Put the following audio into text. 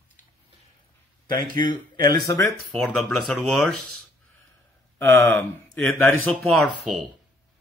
Thank you, Elizabeth, for the blessed words. That is so powerful.